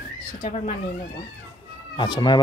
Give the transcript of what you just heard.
সেটা আবার মানিয়ে নেব। আচ্ছা মায়া।